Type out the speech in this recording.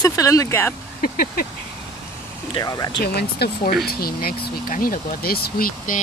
To fill in the gap. They're all ratchet. Okay, when's the 14 next week? I need to go this week then.